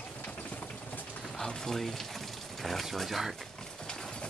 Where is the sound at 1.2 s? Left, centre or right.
Centre.